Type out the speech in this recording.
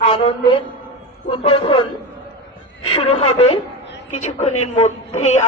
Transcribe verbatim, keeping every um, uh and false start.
আনন্দের উদ্বোধন শুরু হবে কিছুক্ষণের মধ্যেই।